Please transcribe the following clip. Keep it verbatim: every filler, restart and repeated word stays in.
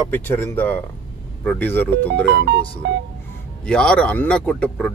ಪಿಕ್ಚರಿಂದ producer ತೊಂದರೆ ಅನುಭವಿಸಿದ್ರು. ಯಾರು ಅನ್ನ ಕೊಟ್ಟ.